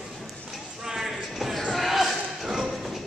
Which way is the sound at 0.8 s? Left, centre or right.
Centre.